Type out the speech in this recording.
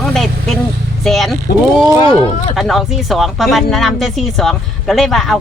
ได้เป็นแสน โอ้ กันออก42ประมาณนำแต่42ก็เลยว่าเอา